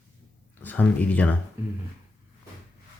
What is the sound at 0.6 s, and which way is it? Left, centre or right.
Speech, centre.